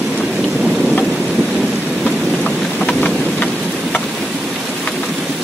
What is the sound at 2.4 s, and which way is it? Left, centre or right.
Vehicle, left.